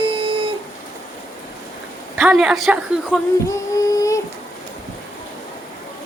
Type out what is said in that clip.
ท่านี้อาชะคือคนนี้